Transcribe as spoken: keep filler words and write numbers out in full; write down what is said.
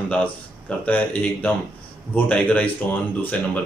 अंदाज करता है एकदम वो टाइगर आई स्टोन दूसरे नंबर।